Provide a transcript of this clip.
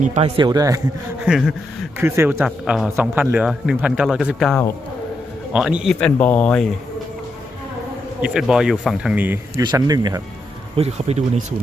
มีป้ายเซลล์ด้วย คือเซลล์จาก2,000 เหลือ 1,999 อ๋อ อันนี้ Eve and Boy Eve and Boy อยู่ฝั่งทางนี้ อยู่ชั้น1นะครับ เฮ้ย เดี๋ยวเขาไปดูในศูนย์